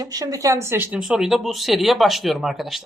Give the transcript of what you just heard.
Şimdi kendi seçtiğim soruyu da bu seriye başlıyorum arkadaşlar.